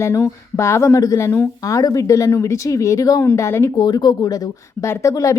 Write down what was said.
బావమరుదులను, ఆడుబిడ్డలను విడిచి వేరుగా ఉండాలని కోరుకోకూడదు. భర్తకు.